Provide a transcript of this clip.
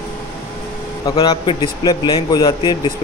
अगर आपकी display blank हो जाती है, डिस्प्ले।